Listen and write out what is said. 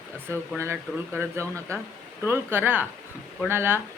असं कोणाला ट्रोल करत जाऊ नका. ट्रोल करा कोणाला.